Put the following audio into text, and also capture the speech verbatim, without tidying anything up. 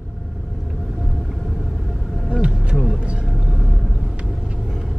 Ah, toilet.